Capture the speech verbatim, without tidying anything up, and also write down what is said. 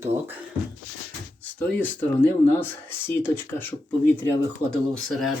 Так. З тої сторони у нас сіточка, щоб повітря виходило всередину.